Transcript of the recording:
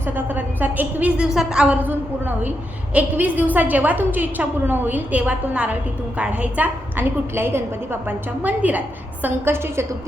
दिवसात, 11 दिवसात, 21 दिवसात आवर्जून पूर्ण होईल. 21 दिवसात जेव्हा तुमची इच्छा पूर्ण होईल तेव्हा तो नारळ तिथून काढायचा आणि कुठल्याही गणपती बाप्पांच्या मंदिरात संकष्टी चतुर्थी.